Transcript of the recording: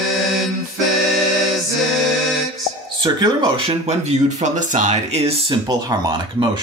Physics. Circular motion, when viewed from the side, is simple harmonic motion.